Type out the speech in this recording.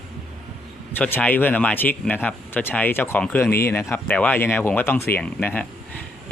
ชดใช้เพื่อนสมาชิกนะครับ ชดใช้เจ้าของเครื่องนี้นะครับ แต่ว่ายังไงผมก็ต้องเสี่ยงนะฮะ